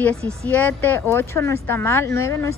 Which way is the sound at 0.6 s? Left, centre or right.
Centre.